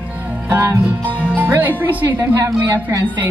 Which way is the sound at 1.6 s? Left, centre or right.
Right.